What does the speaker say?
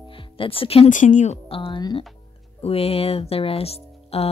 Let's continue on with the rest.